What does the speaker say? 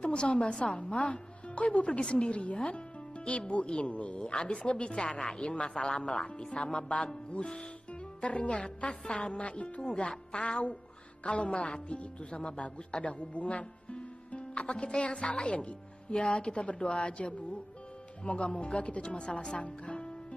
Ketemu sama Mbak Salma. Kok Ibu pergi sendirian? Ibu ini habis ngebicarain masalah Melati sama Bagus. Ternyata Salma itu nggak tahu kalau Melati itu sama Bagus ada hubungan. Apa kita yang salah ya, Nggi? Ya, kita berdoa aja, Bu. Moga-moga kita cuma salah sangka.